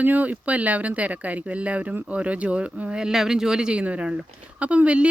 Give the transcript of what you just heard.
ഇപ്പോൾ എല്ലാവരും തിരക്കായിരിക്കും, എല്ലാവരും എല്ലാവരും ജോലി ചെയ്യുന്നവരാണല്ലോ. അപ്പം വലിയ